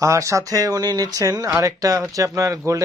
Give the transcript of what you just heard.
আর সাথে উনি নিচ্ছেন আরেকটা হচ্ছে আপনার গোল্ডেন।